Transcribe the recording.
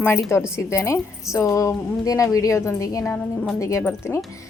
ಮಾಡಿ ತೋರಿಸಿದ್ದೇನೆ. ಸೊ ಮುಂದಿನ ವಿಡಿಯೋದೊಂದಿಗೆ ನಾನು ನಿಮ್ಮೊಂದಿಗೆ ಬರ್ತೀನಿ.